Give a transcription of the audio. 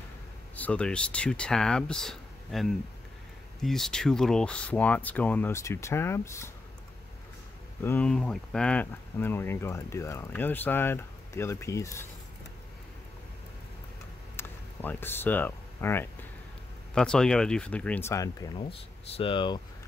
So there's two tabs, and these two little slots go on those two tabs. Boom, like that. And then we're gonna go ahead and do that on the other side, the other piece, like so. All right, that's all you gotta do for the green side panels. So